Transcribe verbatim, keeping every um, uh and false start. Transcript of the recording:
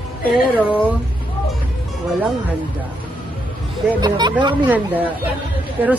Pero, walang handa. Hindi, meron, meron kaming handa. Pero